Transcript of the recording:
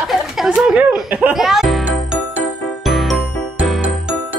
That's so cute.